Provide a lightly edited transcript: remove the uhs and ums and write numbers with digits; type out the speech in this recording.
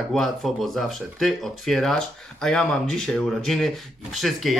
Tak łatwo, bo zawsze ty otwierasz, a ja mam dzisiaj urodziny i wszystkie